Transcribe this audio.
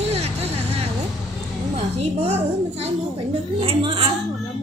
Hả, hả, hả, ủa? Đúng rồi. Chỉ bó, mình sai mó phải nức. Sai mó à?